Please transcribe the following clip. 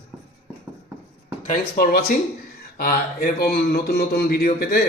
Thanks for watching. এরকম নতুন নতুন ভিডিও পেতে।